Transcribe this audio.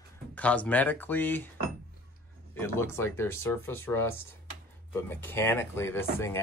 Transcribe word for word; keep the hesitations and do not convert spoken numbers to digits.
Cosmetically, it looks like there's surface rust, but mechanically this thing